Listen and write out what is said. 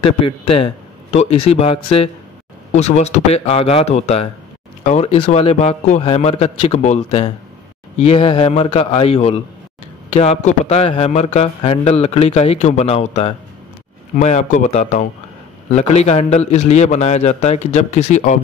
पीटते हैं तो इसी भाग से उस वस्तु पे आघात होता है और इस वाले भाग को हैमर का चिक बोलते हैं। यह है हैमर का आई होल। क्या आपको पता है हैमर का हैंडल लकड़ी का ही क्यों बना होता है? मैं आपको बताता हूँ। लकड़ी का हैंडल इसलिए बनाया जाता है कि जब किसी